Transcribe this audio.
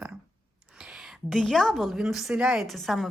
Диявол, він вселяється саме.